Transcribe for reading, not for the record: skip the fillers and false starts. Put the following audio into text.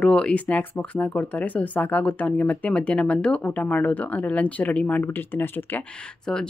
ಈ ಸ್ನ್ಯಾಕ್ಸ್ ಬಾಕ್ಸ್ನ ಕೊಡ್ತಾರೆ. ಸೊ ಸಾಕಾಗುತ್ತೆ ಅವನಿಗೆ. ಮತ್ತೆ ಮಧ್ಯಾಹ್ನ ಬಂದು ಊಟ ಮಾಡೋದು, ಅಂದರೆ ಲಂಚ್ ರೆಡಿ ಮಾಡಿಬಿಟ್ಟಿರ್ತೀನಿ ಅಷ್ಟೊತ್ತಿಗೆ. ಸೊ.